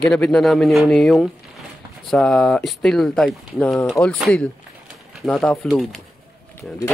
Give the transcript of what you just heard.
Kinabit na namin ni Uni yung sa steel type na all steel na top load. Yan, dito.